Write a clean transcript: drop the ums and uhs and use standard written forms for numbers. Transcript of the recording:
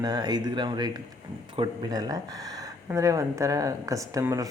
5 gram rate ಕೊಟ್ಬಿಡಲ್ಲ. ಅಂದರೆ ಒಂಥರ customer.